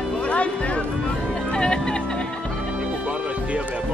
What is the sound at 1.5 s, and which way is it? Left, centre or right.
Music, left.